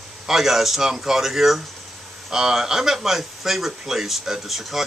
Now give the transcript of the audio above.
Hi guys, Tom Carter here. I'm at my favorite place at the Chicago.